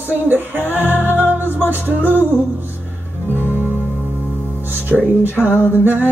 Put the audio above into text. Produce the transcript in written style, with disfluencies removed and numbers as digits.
Seem to have as much to lose. Strange how the night.